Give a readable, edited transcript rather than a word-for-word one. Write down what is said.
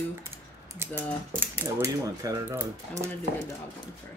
The... Yeah, what do you want, cat or dog? I want to do the dog one first.